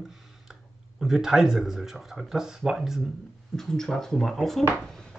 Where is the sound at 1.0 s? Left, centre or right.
Centre.